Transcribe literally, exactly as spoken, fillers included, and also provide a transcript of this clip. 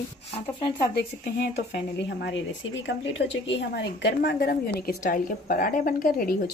हाँ तो फ्रेंड्स आप देख सकते हैं, तो फाइनली हमारी रेसिपी कंप्लीट हो चुकी है। हमारे गर्मा गर्म यूनिक स्टाइल के पराठे बनकर रेडी हो चुके।